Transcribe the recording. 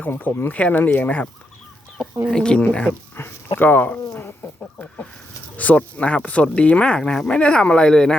ของผมแค่นั้นเองนะครับ ให้กินนะครับ ก็ สดนะครับ สดดีมากนะครับ ไม่ได้ทำอะไรเลยนะ